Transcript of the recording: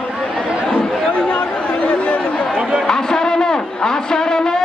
আশার আলো, আশার আলো।